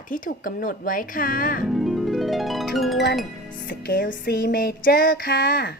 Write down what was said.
ที่ถูกกำหนดไว้ค่ะ ทวนสเกล C major ค่ะ